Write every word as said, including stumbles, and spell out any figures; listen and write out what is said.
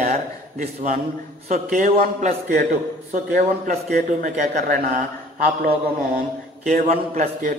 This one, so K one plus K two, so K one plus K two में क्या कर रहे हैं ना आप लोगों को K one plus K.